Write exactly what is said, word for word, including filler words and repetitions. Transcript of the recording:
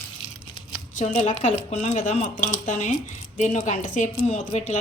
చూడండి, ఇలా కలుపుకున్నాం కదా మొత్తం అంతానే. దీన్ని ఒక గంట సేపు మూత పెట్టి ఇలా.